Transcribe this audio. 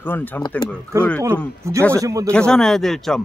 그건 잘못된 거예요. 그걸 좀 구경 오신 분들도 개선해야 될 점.